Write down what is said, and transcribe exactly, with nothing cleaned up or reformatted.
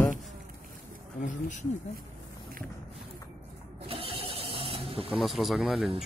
Он уже в машине, да? Только нас разогнали, ничего.